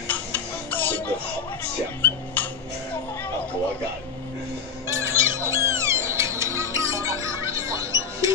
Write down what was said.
真的好呛哦，啊，无我干。